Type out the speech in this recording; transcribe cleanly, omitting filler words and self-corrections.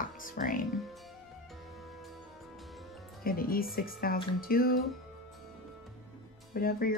Box frame. Get an E6002, whatever your